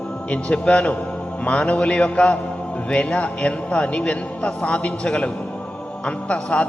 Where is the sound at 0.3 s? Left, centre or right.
Left.